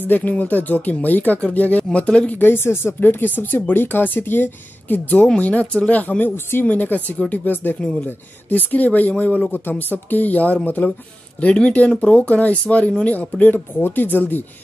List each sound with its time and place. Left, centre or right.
0.1 s speech: left
2.3 s speech: left